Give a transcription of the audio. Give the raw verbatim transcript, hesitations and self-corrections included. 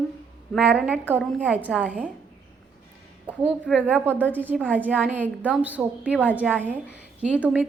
Marinate करून घ्यायचं आहे. खूप वेगळ्या पद्धतीची भाजी आणि एकदम सोपी भाजी आहे ही. तुम्ही.